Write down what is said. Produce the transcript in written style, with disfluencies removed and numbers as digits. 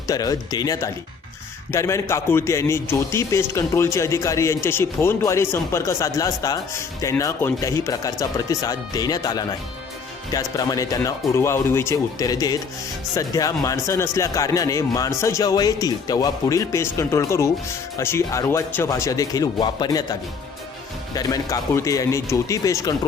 उत्तरं देण्यात आली. दरम्यान काकुळते यांनी ज्योती पेस्ट कंट्रोलचे अधिकारी यांच्याशी फोनद्वारे संपर्क साधला असता त्यांना कोणत्याही प्रकारचा प्रतिसाद देण्यात आला नाही. त्याचप्रमाणे त्यांना उडवाउडवीचे उत्तरे देत सध्या माणसं नसल्या कारणाने माणसं जेव्हा येतील तेव्हा पुढील पेस्ट कंट्रोल करू अशी अर्वाच्य भाषा देखील वापरण्यात आली. दरम्यान काकुळते यांनी ज्योती पेस्ट कंट्रोल.